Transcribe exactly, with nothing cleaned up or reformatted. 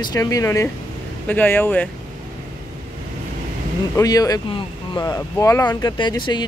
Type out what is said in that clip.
System भी इन्होंने लगाया हुआ है। और ये एक वॉल ऑन करते हैं जिससे ये।